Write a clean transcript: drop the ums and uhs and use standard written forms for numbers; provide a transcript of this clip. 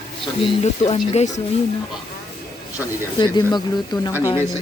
Yung lutuan, guys, so ayun oh. Pwede magluto ng kanin.